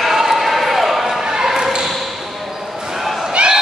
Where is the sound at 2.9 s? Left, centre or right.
Centre.